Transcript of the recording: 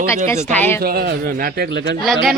કચકચ થાય. નાટક લગન. લગન.